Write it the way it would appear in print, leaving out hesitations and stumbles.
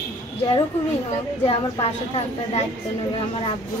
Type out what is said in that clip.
যেরকমই হোক, যে আমার পাশে থাকবে, দায়িত্ব নেবে, আমার আব্বু।